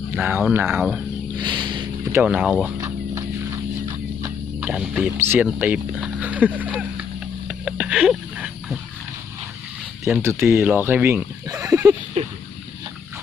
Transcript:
หนาวหนาว เจ้าหนาวบ่ จานตีบเซียนตีบ เทียนตุตีหลอกให้วิ่ง